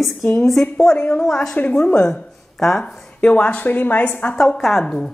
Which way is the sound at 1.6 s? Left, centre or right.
Left.